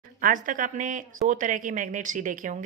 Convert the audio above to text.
आज तक आपने दो तरह के मैग्नेट्स ही देखे होंगे।